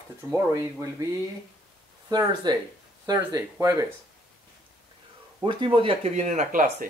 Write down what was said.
Tomorrow it will be Thursday. Thursday, jueves. Último día que vienen a clase.